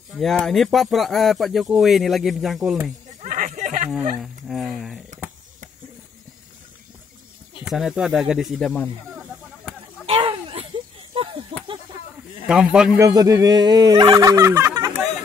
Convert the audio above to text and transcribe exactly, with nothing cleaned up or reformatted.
Ya, ini Pak Pra, eh, Pak Jokowi ini lagi mencangkul nih. Nah, nah. Di sana itu ada gadis idaman. Gampang gak tadi nih.